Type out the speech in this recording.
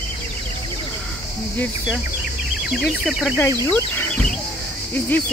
Где все продают. И здесь